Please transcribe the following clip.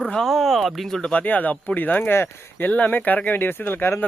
அப்படின்னு சொல்லிட்டு பார்த்தீங்கன்னா அது அப்படிதாங்க எல்லாமே கறக்க வேண்டிய விஷயத்தில் கறந்து.